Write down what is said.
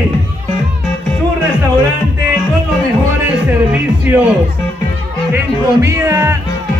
Su restaurante con los mejores servicios en comida.